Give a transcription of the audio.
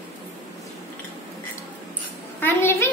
I'm living.